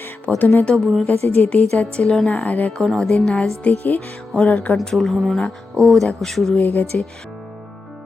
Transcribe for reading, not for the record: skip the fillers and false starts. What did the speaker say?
প্রথমে তো বুনুর কাছে যেতেই চাচ্ছিল না, আর এখন ওদের নাচ দেখে ওর আর কন্ট্রোল হলো না। ও দেখো শুরু হয়ে গেছে।